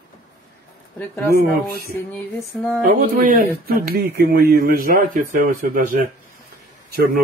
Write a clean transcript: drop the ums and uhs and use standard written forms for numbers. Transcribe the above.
Прекрасна Ну, вообще. осінь і весна. А от і літо. мої тут ліки мої лежать, оце ось даже.